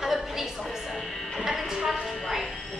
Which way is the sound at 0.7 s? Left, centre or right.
Centre.